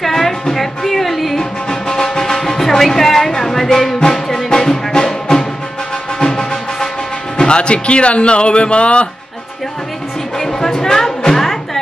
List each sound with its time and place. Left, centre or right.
0.0 s music: centre
1.7 s music: centre
4.5 s music: left
7.3 s speech: left
10.4 s music: centre